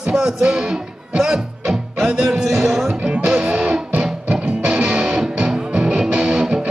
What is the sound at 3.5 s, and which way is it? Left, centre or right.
Music, right.